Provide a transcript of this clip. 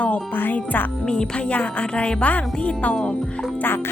ต่อไปจะมีพยางค์อะไรบ้างที่ต่อจาก